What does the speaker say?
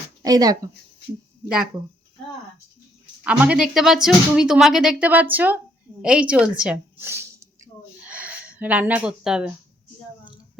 এই দেখো দেখো, আমাকে দেখতে পাচ্ছ তুমি, তোমাকে দেখতে পাচ্ছ। এই চলছে, রান্না করতে হবে।